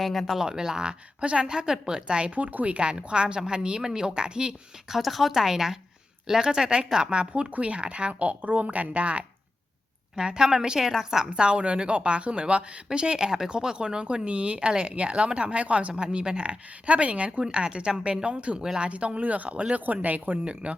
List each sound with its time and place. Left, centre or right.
0.0 s speech: centre
0.3 s speech: centre
1.2 s a woman's voice: right
1.5 s a woman's voice: centre; by 2.7 s right
2.7 s a woman's voice: right
4.9 s a woman's voice: centre; by 9.2 s right
10.2 s a woman's voice: centre
17.4 s a woman's voice: right
20.4 s a woman's voice: right